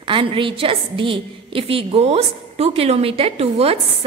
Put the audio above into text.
and reaches D. If he goes 2 km towards